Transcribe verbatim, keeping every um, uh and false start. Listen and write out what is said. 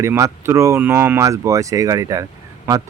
মাত্র ন মাস বয়স এই গাড়িটার, মাত্র।